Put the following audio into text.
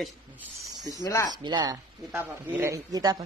Bismillah. Bismillah. Kita bagi. Kita.